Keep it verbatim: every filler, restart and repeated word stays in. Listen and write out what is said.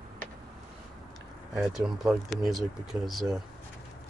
I had to unplug the music because uh,